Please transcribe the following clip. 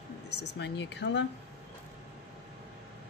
This is my new colour.